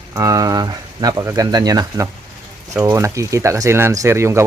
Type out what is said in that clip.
Napakaganda niya na, no. So nakikita kasi lang sir yung gawa.